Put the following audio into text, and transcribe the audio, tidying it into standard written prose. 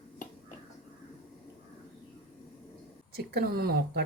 Chicken ഒന്ന് നോക്കാം.